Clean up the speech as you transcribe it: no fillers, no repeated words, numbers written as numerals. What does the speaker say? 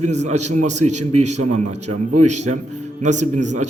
Nasibinizin açılması için bir işlem anlatacağım. Bu işlem nasibinizin